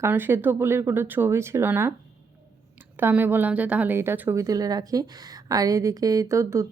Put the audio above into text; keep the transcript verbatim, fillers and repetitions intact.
কারণ সেদ্ধ পুলির কোনো ছবি ছিল না। তো আমি বললাম যে তাহলে এটা ছবি তুলে রাখি। আর এদিকে তো দুধ।